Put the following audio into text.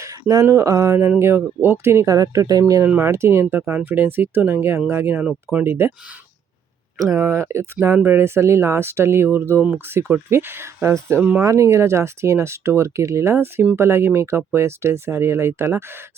ನಾನು ನನಗೆ ಹೋಗ್ತೀನಿ ಕರೆಕ್ಟ್ ಟೈಮ್ಗೆ, ನಾನು ಮಾಡ್ತೀನಿ ಅಂತ ಕಾನ್ಫಿಡೆನ್ಸ್ ಇತ್ತು ನನಗೆ. ಹಂಗಾಗಿ ನಾನು ಒಪ್ಕೊಂಡಿದ್ದೆ. ನಾನು ಬ್ರೈಡಲ್ಸಲ್ಲಿ ಲಾಸ್ಟಲ್ಲಿ ಇವ್ರದ್ದು ಮುಗಿಸಿ ಕೊಟ್ವಿ. ಮಾರ್ನಿಂಗೆಲ್ಲ ಜಾಸ್ತಿ ಏನು ಅಷ್ಟು ವರ್ಕ್ ಇರಲಿಲ್ಲ. ಸಿಂಪಲಾಗಿ makeup, hair style, sari ಎಲ್ಲ ಇತ್ತಲ್ಲ.